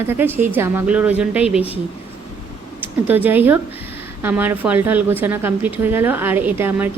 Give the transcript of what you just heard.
থাকে সেই জামাগুলোর ওজনটাই বেশি। তো যাই হোক, আমার ফল টল গোছানো কমপ্লিট হয়ে গেল। আর এটা আমার।